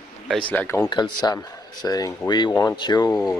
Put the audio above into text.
It's like Uncle Sam saying, we want you.